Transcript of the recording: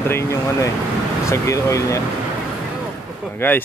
Drain yung ano eh, sa gear oil niya. Guys.